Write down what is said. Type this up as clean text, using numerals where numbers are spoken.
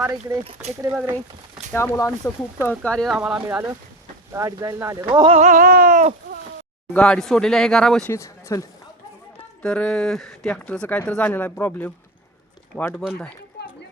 अरे इकडे इकडे बघ रे. त्या मुलांचं खूप सहकार्य आम्हाला मिळालं. गाडी जायला ना आले. हो हो हो हो, गाडी सोडलेली आहे घराबशीच. चल तर, ट्रॅक्टरचं काहीतरी झालेलं आहे प्रॉब्लेम, वाट बंद आहे.